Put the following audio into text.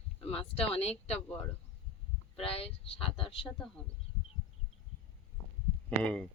মাছটা অনেকটা বড়, প্রায় 7-800 তো হবে। হুম।